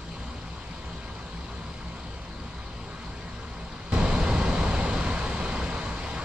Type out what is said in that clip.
(no speech)